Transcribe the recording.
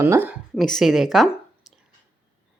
ഒന്ന് മിക്സ് ചെയ്തേക്കാം.